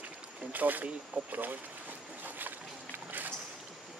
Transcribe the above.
ខ្ញុំតតអីគប់រយ។